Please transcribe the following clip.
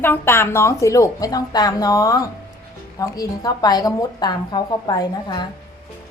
ต้องตามน้องสิลูกไม่ต้องตามน้อง ทองอินเข้าไปก็มุดตามเขาเข้าไปนะคะ